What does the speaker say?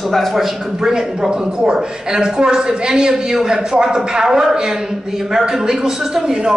So that's why she could bring it in Brooklyn court. And of course, if any of you have fought the power in the American legal system, you know